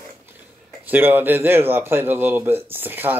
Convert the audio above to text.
See what I did there is I played a little bit staccato.